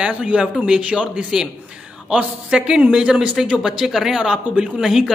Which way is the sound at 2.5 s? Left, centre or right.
Centre.